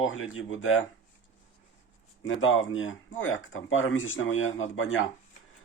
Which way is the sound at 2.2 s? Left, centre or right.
Left.